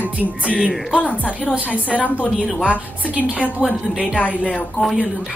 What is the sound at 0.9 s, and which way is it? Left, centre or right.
A woman's voice, left.